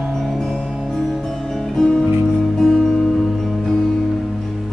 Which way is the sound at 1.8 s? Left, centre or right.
Centre.